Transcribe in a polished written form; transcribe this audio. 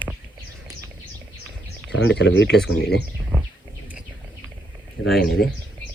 చాలా అంటే చాలా వెయిట్లెస్గా ఉంది ఇది రాయి అనేది.